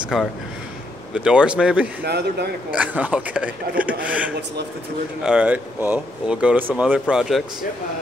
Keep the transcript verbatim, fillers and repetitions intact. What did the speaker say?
Car. The doors, maybe? No, they're Dynacorn. Okay. I don't know, I don't know what's left that's original. All right. Well, we'll go to some other projects. Yep. Uh,